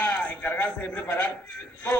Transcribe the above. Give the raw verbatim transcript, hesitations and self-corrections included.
A encargarse de preparar todo.